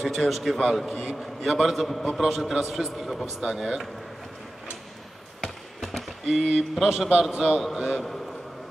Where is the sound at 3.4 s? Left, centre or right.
Centre.